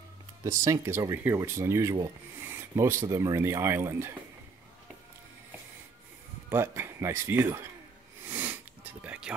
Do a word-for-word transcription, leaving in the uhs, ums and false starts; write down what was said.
The sink is over here, which is unusual. Most of them are in the island. But nice view to the backyard.